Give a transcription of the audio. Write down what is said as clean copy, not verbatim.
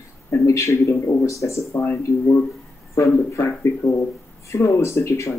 and make sure you don't overspecify and you work from the practical flows that you're trying